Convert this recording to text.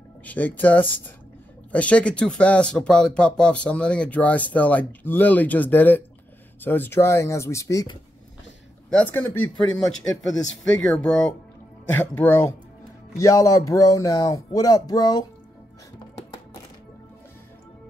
Shake test. If I shake it too fast, it'll probably pop off, so I'm letting it dry still. I literally just did it, so it's drying as we speak. That's going to be pretty much it for this figure, bro. Bro. Y'all are bro now. What up, bro?